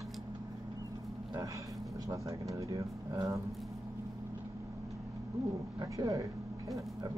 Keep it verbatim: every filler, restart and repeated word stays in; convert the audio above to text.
Ah, there's nothing I can really do. Um, ooh, actually I can't. I've